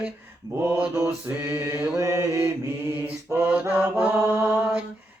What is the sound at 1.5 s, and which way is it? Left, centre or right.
Mantra, right.